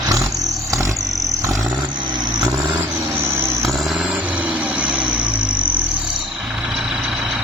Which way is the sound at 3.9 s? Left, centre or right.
Centre.